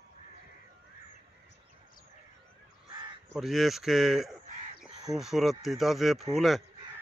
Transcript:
और ये इसके खूबसूरत दीदा फूल हैं।